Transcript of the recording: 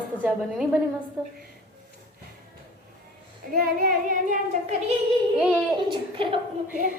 મસ્ત ચા બની, નહીં બની મસ્ત? અરે અરે અરે અરે, આમ ચક્કર. એ. ચક્કર.